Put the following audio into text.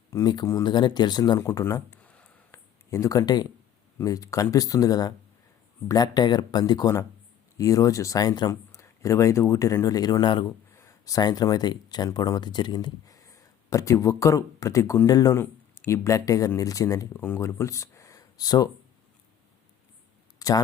మీకు ముందుగానే తెలిసిందనుకుంటున్నా, ఎందుకంటే మీకు కనిపిస్తుంది కదా, బ్లాక్ టైగర్ పందికోన ఈరోజు సాయంత్రం 25/1/2024 సాయంత్రం అయితే చనిపోవడం అయితే జరిగింది. ప్రతి ఒక్కరూ ప్రతి గుండెల్లోనూ ఈ black tiger నిలిచిందండి Ongole bulls. So.